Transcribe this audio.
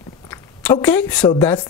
Okay, so that's